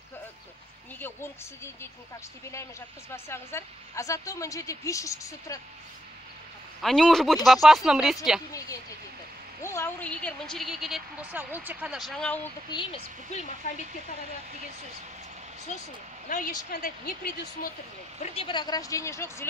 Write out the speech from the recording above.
Неге 10 кісіден дейтін, как штабелями жатқызбасаңыздар, а зато мына жерде 500 кісі тұрады. Они уже будут в опасном риске. Тимегенде дейді. Ол ауру егер мына жерге келетін болса, ол тек қана Жаңа ауылдікі емес, бүкіл Махамбетке таралады деген сөз. Сосын мынау ешқандай не предусмотренный, бірде бір ограждение жоқ.